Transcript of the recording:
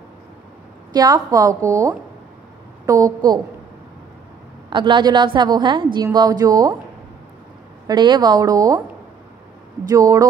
क्याफ वाव को, टोको। अगला जो लफ्ज़ है वो है जीम वाव जो, ड़े वाव ड़ो, जोड़ो।